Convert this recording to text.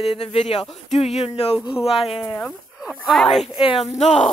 In the video, do you know who I am? I am Null.